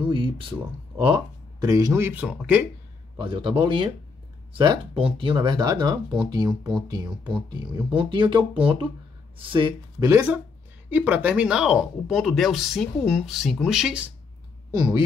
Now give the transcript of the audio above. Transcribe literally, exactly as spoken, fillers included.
No Y. Ó, três no Y, ok? Fazer outra bolinha, certo? Pontinho, na verdade, não. Pontinho, pontinho, pontinho e um pontinho, que é o ponto C, beleza? E para terminar, ó, o ponto D é o cinco, um, cinco no X, um no Y.